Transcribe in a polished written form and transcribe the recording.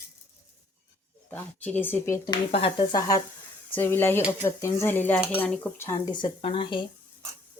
तर आजची रेसिपी तुम्ही पाहतच आहात, चवीलाही अप्रतिम झालेली आहे आणि खूप छान दिसत पण आहे.